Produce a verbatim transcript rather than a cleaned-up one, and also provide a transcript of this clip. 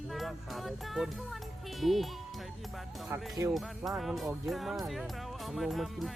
นี่รากขาดเลยทุกคน ดู ผักเคลรากมันออกเยอะมากเลยมันลงมากิน